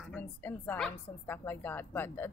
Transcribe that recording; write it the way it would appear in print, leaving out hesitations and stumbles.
Enzymes and stuff like that. But